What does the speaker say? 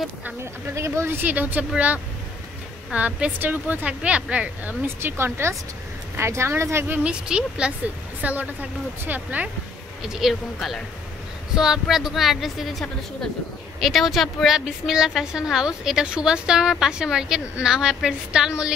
আমি আপনাদেরকে বলে দিচ্ছি, এটা হচ্ছে পুরো পেস্টের উপর থাকবে আপনার মিষ্টির কন্ট্রাস্ট, আর জামাটা থাকবে মিষ্টি প্লাস সালোয়ারটা থাকবে হচ্ছে আপনার এই যে এরকম কালার। সো আপনারা দোকানের অ্যাড্রেস দিয়ে দিচ্ছি আপনাদের সুবিধার জন্য। এটা হচ্ছে আপনারা বিসমিল্লাহ ফ্যাশন হাউস, এটা সুভাষ আমার পাশে মার্কেট, না হয় আপনার ইস্টার্ন মল্লিক।